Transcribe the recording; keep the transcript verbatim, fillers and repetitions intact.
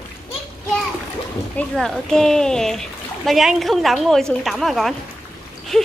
Bây giờ ok. Bạn nhà anh không dám ngồi xuống tắm hả con?